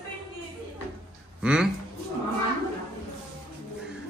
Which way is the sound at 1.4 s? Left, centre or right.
Centre.